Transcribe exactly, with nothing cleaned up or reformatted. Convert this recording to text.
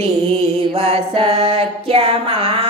ದೇವಸಖ್ಯಮಾ.